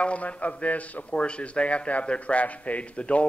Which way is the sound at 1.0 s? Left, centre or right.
Left.